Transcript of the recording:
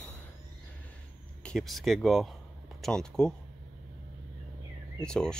Kiepskiego początku. I cóż.